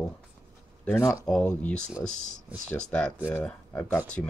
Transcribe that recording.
They're not all useless. It's just that I've got too